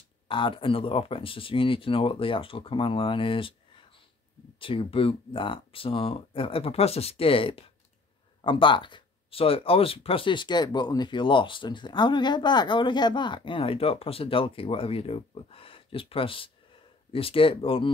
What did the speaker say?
add another operating system. You need to know what the actual command line is to boot that. So if I press escape, I'm back. So always press the escape button if you're lost and you think, how do I get back? How do I get back? You know, you don't press the del key, whatever you do, but just press the escape button.